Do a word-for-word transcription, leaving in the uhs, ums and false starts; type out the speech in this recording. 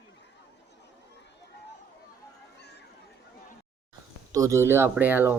તો જોઈ લો, આપણે હાલ.